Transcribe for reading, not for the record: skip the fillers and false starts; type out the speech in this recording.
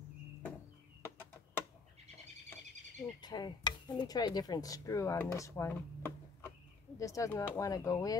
Okay, let me try a different screw on this one. This does not want to go in.